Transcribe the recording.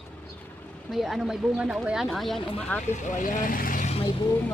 May ano, may bunga na, oh, ayan, ayan, umaapis, oh, ayan. May bunga.